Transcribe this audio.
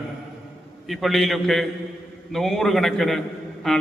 ഈ പള്ളിയിലൊക്കെ നൂറുകണക്കിന്.